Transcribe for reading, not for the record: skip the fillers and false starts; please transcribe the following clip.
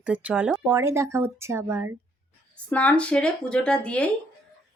তো চলো, পরে দেখা হচ্ছে আবার। স্নান সেরে পুজোটা দিয়েই।